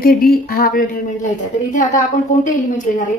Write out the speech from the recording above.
इथे डी हा आपल्याला डिटर्मिनंट लिहायचा आहे. तर इथे आता आपण कोणते एलिमेंट लिहिणार आहे?